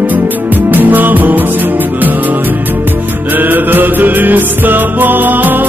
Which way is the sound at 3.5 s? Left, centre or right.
Right.